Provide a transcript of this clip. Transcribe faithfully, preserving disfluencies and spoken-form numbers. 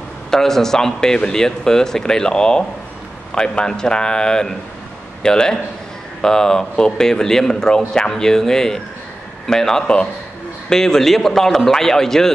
ត្រូវសន្សំពេលវេលាធ្វើសេចក្តីល្អឲ្យបានច្រើនយល់ទេ? បើព្រោះពេលវេលាមិនរងចាំយើងទេ មែនអត់? បើពេលវេលាផ្ដល់តម្លៃឲ្យយើង។